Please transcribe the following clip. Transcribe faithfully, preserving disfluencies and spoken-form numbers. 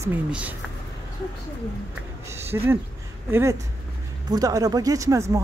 Miymiş? Çok şirin. Şirin. Evet. Burada araba geçmez.